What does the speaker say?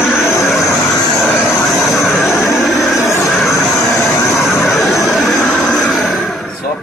Só.